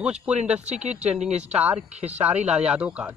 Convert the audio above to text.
Bhojpur industry के trending star Khesari Lal Yadav का।